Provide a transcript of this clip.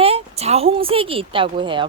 자홍색이 있다고 해요.